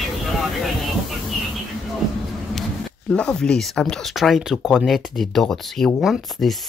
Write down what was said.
Lovelace, I'm just trying to connect the dots. He wants the